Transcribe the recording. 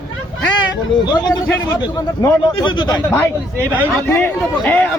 হ্যাঁ, জনগণ তো ছেড়ে বলতেছে। No, ভাই, আপনি।